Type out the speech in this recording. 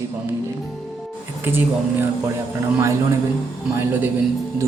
গম নিলেন, 1 কেজি গম নেওয়ার পরে আপনারা মাইলো নেবেন, মাইলো দেবেন।